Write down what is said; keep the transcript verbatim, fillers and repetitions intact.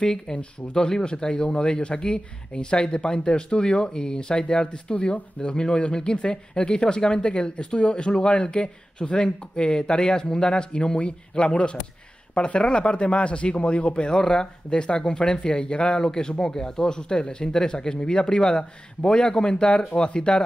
Figg, en sus dos libros, he traído uno de ellos aquí, Inside the Painter Studio y Inside the Artist Studio, de dos mil nueve y dos mil quince, en el que dice básicamente que el estudio es un lugar en el que suceden eh, tareas mundanas y no muy glamurosas. Para cerrar la parte más, así como digo, pedorra de esta conferencia y llegar a lo que supongo que a todos ustedes les interesa, que es mi vida privada, voy a comentar o a citar